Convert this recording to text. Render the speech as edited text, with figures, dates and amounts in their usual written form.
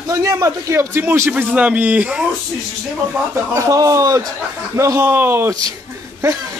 No nie ma takiej opcji, musi być z nami. No musisz, już nie ma bata. Chodź, no chodź.